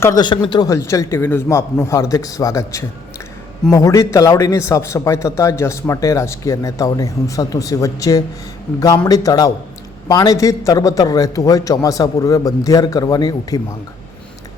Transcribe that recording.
નમસ્કાર દર્શક મિત્રો, હલચલ ટીવી ન્યૂઝમાં આપનું હાર્દિક સ્વાગત છે. મહુડી તલાવડીની સાફ સફાઈ થતાં જસ માટે રાજકીય નેતાઓની હુંસાતુસી વચ્ચે ગામડી તળાવ પાણીથી તરબતર રહેતું હોય ચોમાસા પૂર્વે બંધિયાર કરવાની ઉઠી માંગ.